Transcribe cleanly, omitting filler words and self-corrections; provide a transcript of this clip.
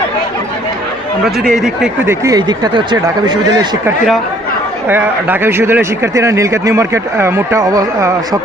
আমরা যদি এই দিকটা একটু দেখি, এই দিকটাতে হচ্ছে ঢাকা বিশ্ববিদ্যালয়ের শিক্ষার্থীরা নীলক্ষেত নিউ মার্কেট মোড়টা।